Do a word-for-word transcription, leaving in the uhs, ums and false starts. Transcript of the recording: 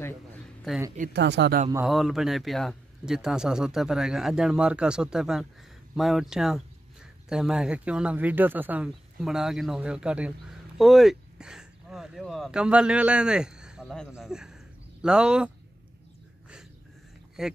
ते इत्थां साडा माहौल बने पिया जित्थां असां सुत्ते पे रह गए। अजण मार्का सुत्ते पे, मैं उठिया ते मैं आखेआ क्यों ना वीडियो तो असां बना के नो कट। ओए कंबल नहीं लैंदे लाओ। एक।